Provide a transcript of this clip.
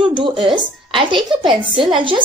To do is, I'll take a pencil, I'll just